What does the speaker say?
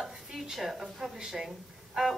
The future of publishing.